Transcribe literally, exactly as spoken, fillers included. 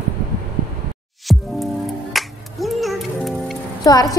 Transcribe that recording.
So அரைச்சி.